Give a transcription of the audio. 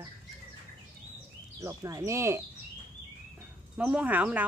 หลบหน่อยนี่ มะม่วงหาวมะนาว